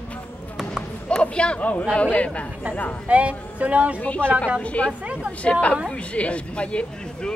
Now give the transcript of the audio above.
Oh bien. Ah ouais, bah voilà. Eh, Solange, faut pas la regarder passer comme ça. J'ai pas bougé, je croyais.